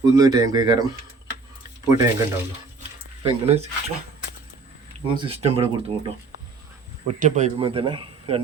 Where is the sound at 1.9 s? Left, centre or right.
Centre.